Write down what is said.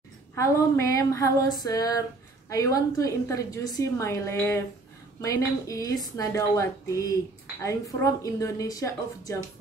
Hello ma'am, hello sir. I want to introduce my life. My name is Nadawati. I'm from Indonesia of Java.